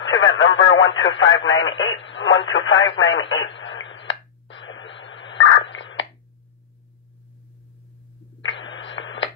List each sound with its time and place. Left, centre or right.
0.0 s radio: left
8.4 s radio: left